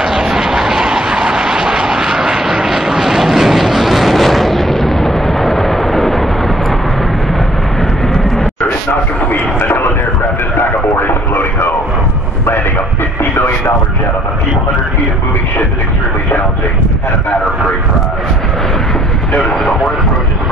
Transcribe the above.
Is not complete until his aircraft is back aboard and floating home. Landing a $50 million jet on a few hundred feet of moving ship is extremely challenging and a matter of great pride. Notice that the Hornet approaches.